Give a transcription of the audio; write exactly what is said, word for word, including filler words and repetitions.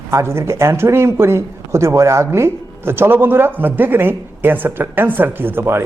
আর যদি এটাকে অ্যান্টোনিম করি, হতে পারে আগলি। তো চলো বন্ধুরা, আমরা দেখে নেই অ্যান্সারটার অ্যান্সার কী হতে পারে।